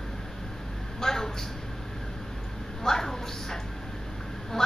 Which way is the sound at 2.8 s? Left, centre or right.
Centre.